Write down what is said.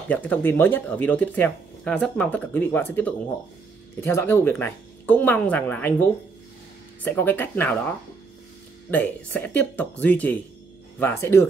Nhật cái thông tin mới nhất ở video tiếp theo. Rất mong tất cả quý vị và các bạn sẽ tiếp tục ủng hộ để theo dõi cái vụ việc này. Cũng mong rằng là anh Vũ sẽ có cái cách nào đó để sẽ tiếp tục duy trì và sẽ đưa.